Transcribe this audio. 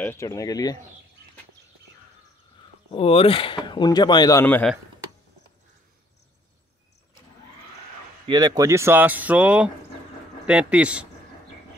चढ़ने के लिए, और ऊंचे पायदान में है। ये देखो जी 733।